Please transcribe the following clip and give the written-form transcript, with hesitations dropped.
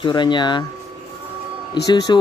Tsura niya. Isuzu.